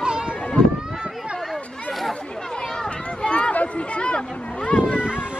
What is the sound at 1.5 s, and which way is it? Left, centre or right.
Chatter, centre.